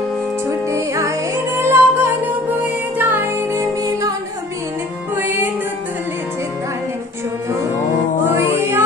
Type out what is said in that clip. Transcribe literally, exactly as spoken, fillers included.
ছুটে আয় রে লগন বয়ে যায় রে মিলন বিন, হয়ে তো তুলেছে তানে শোনো ওই।